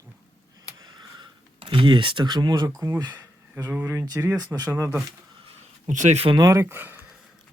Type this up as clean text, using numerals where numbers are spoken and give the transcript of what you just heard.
Есть. Так що, може, комусь, я ж говорю, интересно, що надо у цей фонарик.